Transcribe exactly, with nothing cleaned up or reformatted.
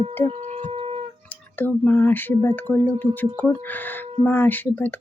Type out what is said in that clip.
তো মা আশীর্বাদ করলো কিছুক্ষণ, মা আশীর্বাদ।